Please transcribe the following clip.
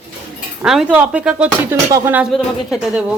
আমি তো অপেক্ষা করছি তুমি কখন আসবে, তোমাকে খেতে দেবো।